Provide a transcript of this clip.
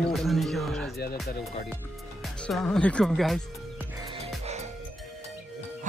पता नहीं क्या हो रहा है। ज़्यादातर। अस्सलाम वालेकुम गाइस।